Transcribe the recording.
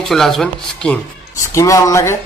চলে আসবেন স্কিমে আপনাকে।